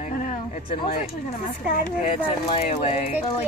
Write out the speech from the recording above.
I know. It's in layaway.